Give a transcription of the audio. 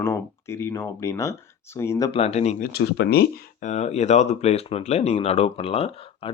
தெரியணும் அப்படின்னா ஸோ இந்த பிளான்ட்டை நீங்கள் சூஸ் பண்ணி ஏதாவது பிளேஸ்மெண்ட்டில் நீங்கள் நடவு பண்ணலாம்.